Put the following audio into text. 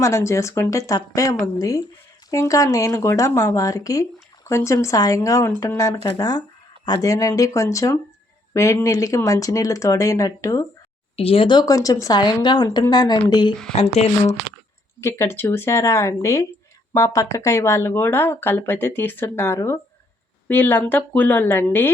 మనం చేసుకుంటే తప్పేముంది. ఇంకా నేను కూడా మా వారికి కొంచెం సాయంగా ఉంటున్నాను కదా. అదేనండి, కొంచెం వేడి నీళ్ళకి మంచినీళ్ళు తోడైనట్టు ఏదో కొంచెం సాయంగా ఉంటున్నానండి, అంతేను. ఇక్కడ చూసారా అండి, మా పక్కకై వాళ్ళు కూడా కలుపు అయితే తీస్తున్నారు. వీళ్ళంతా కూలోళ్ళండి.